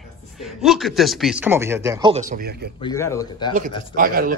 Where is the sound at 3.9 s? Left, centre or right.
Right.